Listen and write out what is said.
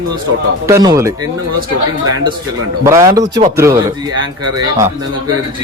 Start ആവും. 10 മുതൽ. 10 മുതൽ സ്റ്റാർട്ടിംഗ് ബ്രാൻഡ് സ്വിച്ചുകളുണ്ടാവും. ബ്രാൻഡ് സ്വിച്ച് 10 രൂപ മുതൽ. ആങ്കർ, നിങ്ങൾക്ക്.